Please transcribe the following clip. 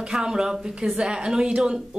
Camera because I know you don't.